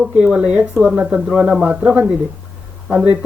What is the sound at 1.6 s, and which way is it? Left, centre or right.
Speech, centre.